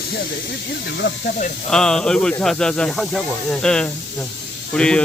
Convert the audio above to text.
이런 얼굴 비춰봐. 아, 얼굴, 자, 자, 자. 한치하고, 예. 예. 우리.